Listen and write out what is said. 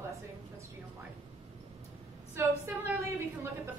Coalescing that's genome-wide. So similarly, we can look at the